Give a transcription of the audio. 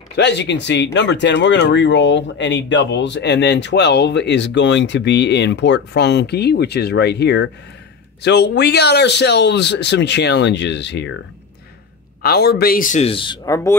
So as you can see, number 10, we're going to re-roll any doubles, and then 12 is going to be in Port Francqui, which is right here. So we got ourselves some challenges here. Our bases, our boy.